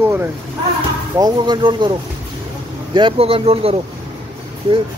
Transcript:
हो रहे हैं, पाँव को कंट्रोल करो, गैप को कंट्रोल करो। फिर।